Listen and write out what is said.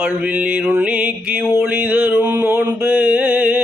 வாழ்வில் இருள் நீக்கி ஒளி தரும் நோன்பு.